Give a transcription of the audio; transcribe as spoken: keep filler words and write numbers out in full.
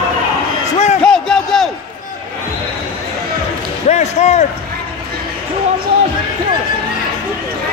Swim! Go, go, go! Crash hard! Two on one, two.